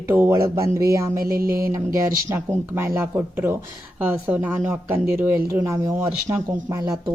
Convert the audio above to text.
ಒಳಗೆ ಬಂದ್ವಿ. ಆಮೇಲೆ ಇಲ್ಲಿ ನಮಗೆ ಅರಿಶಿನ ಕುಂಕುಮ ಎಲ್ಲ ಕೊಟ್ಟರು. ಸೊ ನಾನು, ಅಕ್ಕಂದಿರು ಎಲ್ಲರೂ ನಾವು ಅರಿಶಿನ ಕುಂಕುಮ ಎಲ್ಲ.